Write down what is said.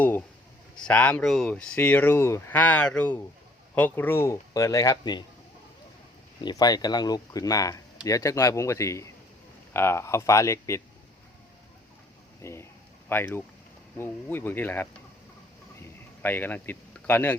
3 รู 4 รู 5 รู 6 รู เปิดเลยครับนี่ นี่ไฟกำลังลุกขึ้นมา เดี๋ยวจักหน่อยผมก็สิเอาฝาเหล็กปิด นี่ไฟลุกอุ้ยเบิ่งที่แหละครับ นี่ไฟกำลังติดก็เนื่อง